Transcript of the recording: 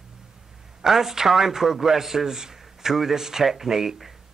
As time progresses through this technique,